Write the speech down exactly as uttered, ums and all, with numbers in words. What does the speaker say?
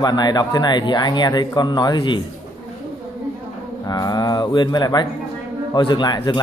Bạn này đọc thế này thì ai nghe thấy con nói cái gì? À, Uyên với lại Bách. Thôi dừng lại, dừng lại.